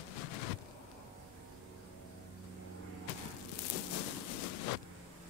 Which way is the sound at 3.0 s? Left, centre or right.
Left.